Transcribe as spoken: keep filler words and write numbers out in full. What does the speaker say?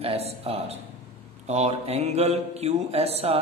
S R और angle Q S R.